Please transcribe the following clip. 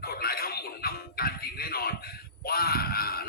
กฎหมายทั้งหมุนทั้งการจริงแน่นอนว่า